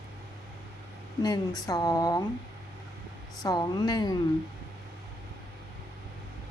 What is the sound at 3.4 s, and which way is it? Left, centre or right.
Speech, centre.